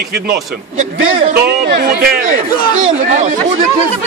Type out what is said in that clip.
Відносин. То буде. Будете.